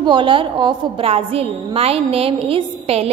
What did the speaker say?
Footballer of Brazil. My name is Pele.